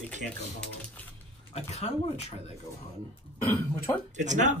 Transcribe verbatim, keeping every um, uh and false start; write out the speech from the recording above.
It can't come holo. I kind of want to try that Gohan. Which one? It's not.